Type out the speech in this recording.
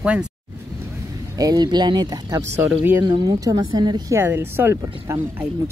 El planeta está absorbiendo mucha más energía del Sol porque hay mucha